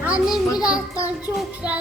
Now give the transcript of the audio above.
Annem birazdan çok güzel.